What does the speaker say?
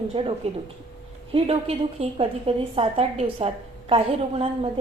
म्हणजे डोकेदुखी. ही डोकेदुखी कधीकधी 7-8 दिवसात, काही रुग्णांमध्ये.